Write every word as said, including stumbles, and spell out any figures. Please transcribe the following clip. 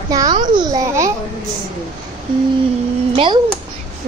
Now let's melt.